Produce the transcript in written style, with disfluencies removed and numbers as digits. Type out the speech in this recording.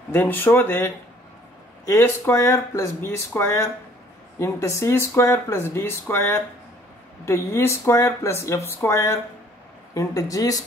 Then show that a square plus b square into c square plus d square into e square plus f square into g.